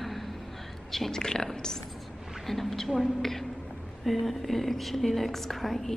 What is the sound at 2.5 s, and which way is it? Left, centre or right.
A woman's voice, centre.